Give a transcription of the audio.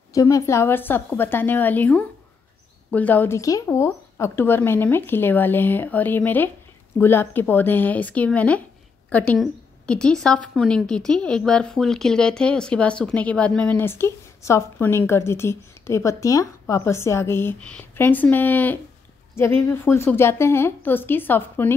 जो मैं फ्लावर्स आपको बताने वाली हूँ गुलदाउदी के, वो अक्टूबर महीने में खिले वाले हैं। और ये मेरे गुलाब के पौधे हैं, इसकी मैंने कटिंग की थी, सॉफ्ट प्रूनिंग की थी। एक बार फूल खिल गए थे, उसके बाद सूखने के बाद में मैंने इसकी सॉफ्ट प्रूनिंग कर दी थी, तो ये पत्तियाँ वापस से आ गई है। फ्रेंड्स, मैं जब भी फूल सूख जाते हैं तो उसकी सॉफ्ट प्रूनिंग।